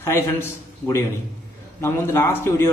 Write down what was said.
Hi friends, good evening. நம்ம வந்து last video.